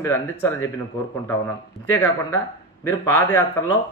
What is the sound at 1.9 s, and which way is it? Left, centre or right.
A man's voice, centre.